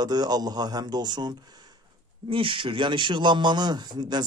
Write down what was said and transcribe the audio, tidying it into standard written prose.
Allaha həmd olsun. Min şükür, yəni işıqlanmanı nəzərə